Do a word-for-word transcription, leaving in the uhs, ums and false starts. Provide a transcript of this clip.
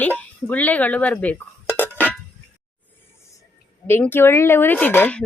ಗುಳ್ಳೆಗಳು ಬರಬೇಕು. ಬೆಂಕಿ ಒಳ್ಳೆ ಉರಿತಿದೆ.